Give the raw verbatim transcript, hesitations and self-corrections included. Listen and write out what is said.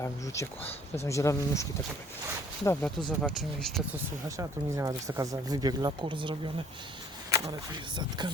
Tam już uciekła. To są zielone nóżki takie. Dobra, tu zobaczymy jeszcze, co słychać. A tu nic nie ma, to jest taka wybieg dla kur zrobiony. Ale tu jest zatkane.